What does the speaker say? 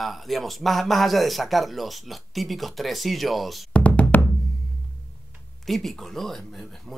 Digamos, más allá de sacar los típicos tresillos típicos, ¿no? Es muy